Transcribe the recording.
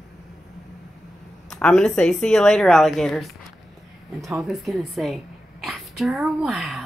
I'm going to say, see you later, alligators. And Tonka's going to say, after a while.